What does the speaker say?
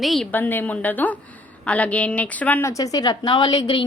ఇబ్బంది ఏమి ఉండదు. అలాగే నెక్స్ట్ వన్ వచ్చేసి రత్నావళి గ్రీన్.